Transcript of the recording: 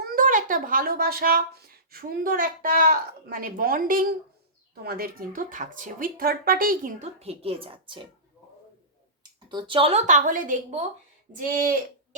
সুন্দর একটা ভালোবাসা, সুন্দর একটা মানে বন্ডিং তোমাদের কিন্তু থাকছে, উইথ থার্ড পার্টিই কিন্তু থেকে যাচ্ছে। তো চলো তাহলে দেখব যে।